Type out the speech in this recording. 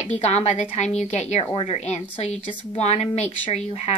Be gone by the time you get your order in. So you just want to make sure you have.